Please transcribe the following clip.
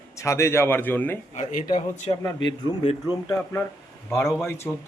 ছাদে যাওয়ার জন্যে। আর এটা হচ্ছে আপনার বেডরুম। বেডরুমটা আপনার 12 বাই 14।